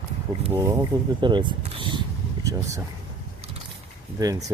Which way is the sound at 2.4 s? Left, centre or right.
Centre.